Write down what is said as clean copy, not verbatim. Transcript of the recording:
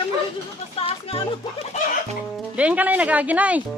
Diin ka na nag-agi na eh.